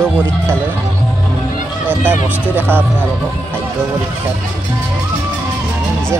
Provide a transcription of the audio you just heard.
পৰীক্ষালৈ। এটা বস্তু দেখা আপোনালোকক ভাগ্য পৰীক্ষাত আমি নিজে।